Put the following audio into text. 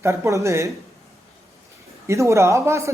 தற்பொழுது இது ஒரு ஆபாச